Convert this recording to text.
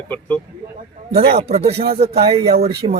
करतो. दादा, प्रदर्शनाचं काय यावर्षी?